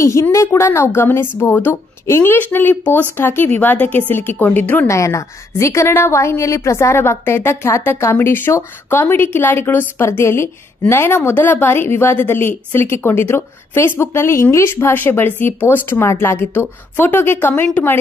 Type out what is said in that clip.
ಈ ಹಿಂದೆ ಕೂಡ ನಾವು ಗಮನಿಸಬಹುದು, ಇಂಗ್ಲಿಷ್ನಲ್ಲಿ ಪೋಸ್ಟ್ ಹಾಕಿ ವಿವಾದಕ್ಕೆ ಸಿಲುಕಿಕೊಂಡಿದ್ರು ನಯನ. ಜೀ ಕನ್ನಡ ವಾಹಿನಿಯಲ್ಲಿ ಪ್ರಸಾರವಾಗ್ತಾ ಇದ್ದ ಖ್ಯಾತ comedy show comedy ಕಿಲಾಡಿಗಳು ಸ್ಪರ್ಧೆಯಲ್ಲಿ ನಯನ ಮೊದಲ ಬಾರಿ ವಿವಾದದಲ್ಲಿ ಸಿಲುಕಿಕೊಂಡಿದ್ರು. ಫೇಸ್ಬುಕ್ನಲ್ಲಿ ಇಂಗ್ಲಿಷ್ ಭಾಷೆ ಬಳಸಿ ಪೋಸ್ಟ್ ಮಾಡಲಾಗಿತ್ತು. ಫೋಟೋಗೆ ಕಮೆಂಟ್.